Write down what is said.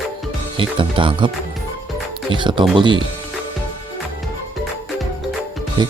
เค้กต่างๆครับ เค้กสตรอเบอรี่ เค้ก